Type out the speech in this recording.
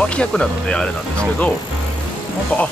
脇役なのであれなんですけど、なんか。